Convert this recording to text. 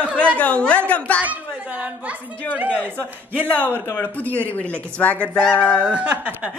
Welcome back to my channel Unboxing Dude, guys. So എല്ലാവർക്കും നമ്മുടെ പുതിയൊരു വീഡിയോയിലേക്ക് സ്വാഗതം.